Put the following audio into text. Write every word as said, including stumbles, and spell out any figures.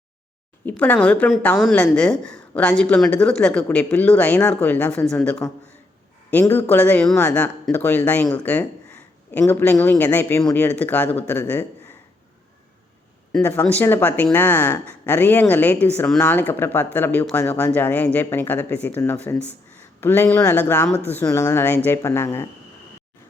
இப்போ நாங்கள் விழுப்புரம் டவுன்லேருந்து ஒரு அஞ்சு கிலோமீட்டர் தூரத்தில் இருக்கக்கூடிய பில்லூர் ஐயனார் கோயில் தான் ஃப்ரெண்ட்ஸ் வந்திருக்கோம். எங்களுக்கு குலதெய்வமும் அதான், இந்த கோயில் தான் எங்களுக்கு. எங்கள் பிள்ளைங்களும் இங்கே தான் எப்பயும் முடியெடுத்து காது குத்துறது. இந்த ஃபங்க்ஷனில் பார்த்தீங்கன்னா நிறைய எங்கள் ரிலேட்டிவ்ஸ் ரொம்ப நாளைக்கு அப்புறம் பார்த்ததில் அப்படியே உட்காந்து உட்காந்து ஜாலியாக என்ஜாய் பண்ணி கதை பேசிகிட்டு இருந்தோம் ஃப்ரெண்ட்ஸ். பிள்ளைங்களும் நல்லா கிராமத்து சூழ்நிலைங்க நல்லா என்ஜாய் பண்ணாங்க.